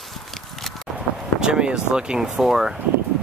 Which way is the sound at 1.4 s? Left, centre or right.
Centre.